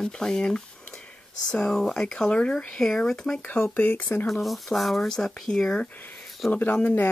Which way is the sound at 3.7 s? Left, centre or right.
Left.